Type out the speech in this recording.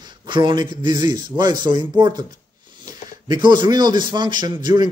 Chronic disease. Why it's so important? Because renal dysfunction during